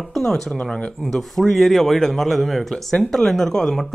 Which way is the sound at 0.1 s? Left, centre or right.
Centre.